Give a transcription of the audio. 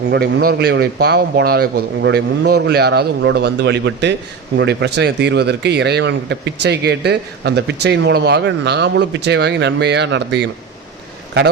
உங்களுடைய முன்னோர்களுடைய பாவம் போனாலே போதும். உங்களுடைய முன்னோர்கள் யாராவது உங்களோட வந்து வழிபட்டு உங்களுடைய பிரச்சனையை தீர்வதற்கு இறைவன்கிட்ட பிச்சை கேட்டு அந்த பிச்சையின் மூலமாக நாமளும் பிச்சை வாங்கி நன்மையாக நடத்திக்கணும்.